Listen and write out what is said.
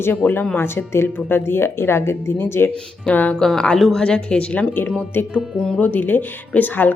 যে বললাম মাছের তেল পোটা দিয়ে এর আগের দিনে যে আলু ভাজা খেয়েছিলাম, এর মধ্যে একটু কুমড়ো দিলে বেশ হালকা।